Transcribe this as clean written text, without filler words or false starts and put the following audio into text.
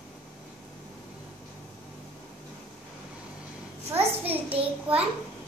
First we'll take one.